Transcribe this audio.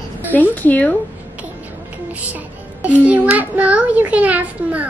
Thank you. Okay, now we're going to shut it. If you want more, you can have more.